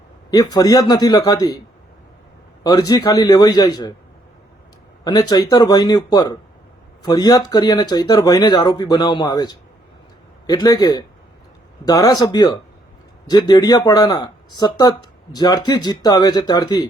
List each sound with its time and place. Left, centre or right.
0.3 s speech: centre
2.6 s speech: centre
5.0 s speech: centre